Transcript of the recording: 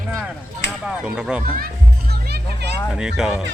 ชมรอบๆฮะ อันนี้ก็